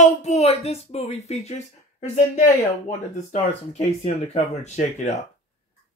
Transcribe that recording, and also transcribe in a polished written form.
Oh boy, this movie features Zendaya, one of the stars from K.C. Undercover and Shake It Up.